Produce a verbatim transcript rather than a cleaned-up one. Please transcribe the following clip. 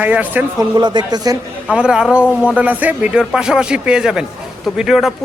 ভাই আসছেন, ফোনগুলো দেখতেছেন। আমাদের আরও মডেল আছে, ভিডিওর পাশাপাশি পেয়ে যাবেন। তো ভিডিওটা।